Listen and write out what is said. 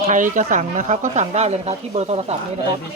ใครจะสั่งนะครับก็สั่งได้เลยนะครับที่เบอร์โทรศัพท์นี้นะครับ